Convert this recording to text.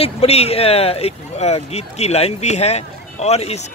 एक बड़ी एक गीत की लाइन भी है और इस।